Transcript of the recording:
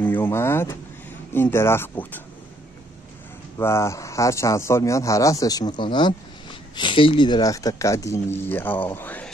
میومد این درخت بود و هر چند سال میان هرسش می‌کنن. خیلی درخت قدیمیه.